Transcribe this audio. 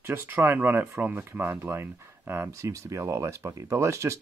Just try and run it from the command line. Seems to be a lot less buggy. But let's just